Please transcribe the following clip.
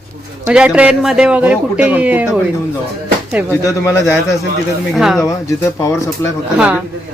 म्हणजे ट्रेन मध्ये वगैरे हो, कुठं पण कुठेही होईल. घेऊन जावा. हे बघा. जिथं तुम्हाला जायचं असेल तिथं तुम्ही घेऊन जावा. जिथं पॉवर सप्लाय फक्त लागेल.